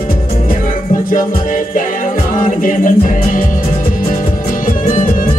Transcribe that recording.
Never put your money down on a gambling man.